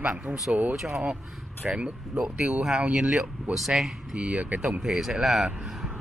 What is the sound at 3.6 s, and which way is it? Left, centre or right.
Speech, centre.